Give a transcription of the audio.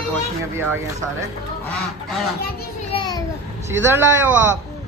गोश्त में भी आ गए हैं सारे। सीजर लाए हो आप?